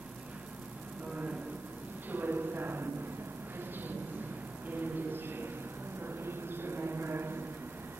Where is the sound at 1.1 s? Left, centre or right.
Right.